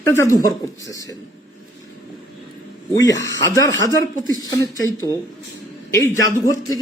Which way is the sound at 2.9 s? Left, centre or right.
Centre.